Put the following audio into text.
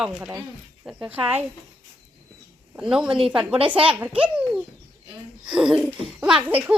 องก็ได้ แล้วก็ขาย นมอันนี้ผัดบ่ได้แซ่บผัดกิน มักใส่คู่